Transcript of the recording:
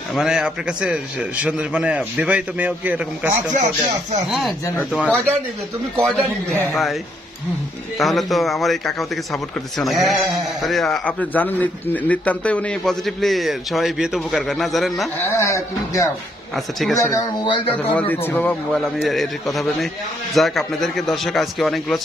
মানে আপনার কাছে সুন্দর, মানে বিবাহিত মেয়েও কি এরকম কাজ কাম করে? হ্যাঁ, তোমার কয়টা নিবে তুমি, কয়টা নিবে? তাই তাহলে তো আমার এই কাকাও থেকে সাপোর্ট করতেছে ওনাকে। তাহলে আপনি জানেন নিতান্তই উনি পজিটিভলি সবাই বিয়েতে উপকার করেন না, জানেন না? হ্যাঁ, তুমি দাও। আচ্ছা ঠিক আছে, মোবাইল দিচ্ছি বাবা, মোবাইল আমি এটির কথা বলে নিই। যাক, আপনাদেরকে দর্শক আজকে অনেকগুলো।